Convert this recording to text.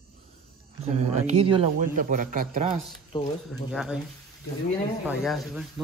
Aquí dio la vuelta por acá atrás, todo eso. Allá, Para allá se fue.